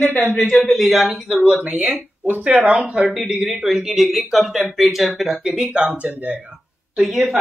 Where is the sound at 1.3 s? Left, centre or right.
Right.